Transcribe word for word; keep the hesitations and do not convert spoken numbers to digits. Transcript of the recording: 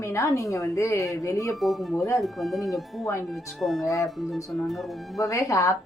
நீங்கள் வந்து வெளியே போகும்போது அதுக்கு வந்து நீங்கள் பூ வாங்கி வச்சுக்கோங்க அப்படின்னு சொல்லி சொன்னாங்க. ரொம்பவே ஹாப்பி.